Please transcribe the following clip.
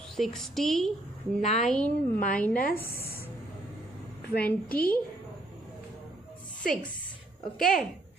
69 minus 26. Okay.